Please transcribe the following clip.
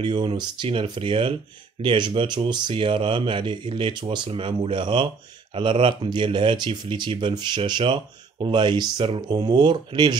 1,060,000 ريال. اللي عجباتو السيارة ما عليه إلا يتواصل مع مولاها على الرقم ديال الهاتف اللي تيبان في الشاشة، والله يسر الأمور.